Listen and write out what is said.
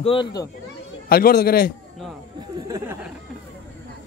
Gordo. ¿Al gordo querés? No.